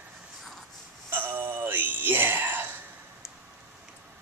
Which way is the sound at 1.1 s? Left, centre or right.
Right.